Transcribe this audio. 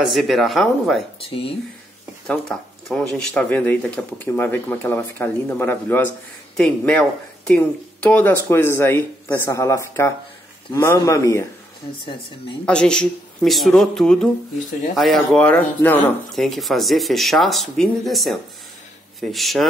Fazer berahá ou não vai? Sim. Então tá. Então a gente tá vendo aí, daqui a pouquinho mais ver como é que ela vai ficar linda, maravilhosa. Tem mel, tem todas as coisas aí pra essa ralá ficar mamma mia. A gente misturou tudo. Aí agora... Não, não. Tem que fazer, fechar, subindo e descendo. Fechando.